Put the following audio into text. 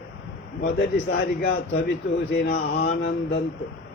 మొదటిసారిగా చవిచూసిన ఆనందంతో.